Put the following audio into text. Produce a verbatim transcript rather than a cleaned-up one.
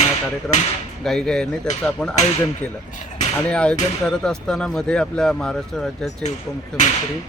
हा कार्यक्रम घाईघाईने त्याचं आपण आयोजन केलं आणि आयोजन करत असताना मध्ये आपल्या महाराष्ट्र राज्याचे उपमुख्यमंत्री.